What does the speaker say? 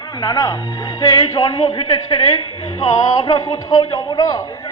না না, এই জন্ম ভিটে ছেড়ে আমরা কোথাও যাব না।